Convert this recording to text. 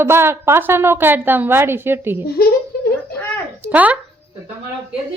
બા પાછા નો કાઢતા, આમ વાડી શેટી હે. હા. તો તમારા.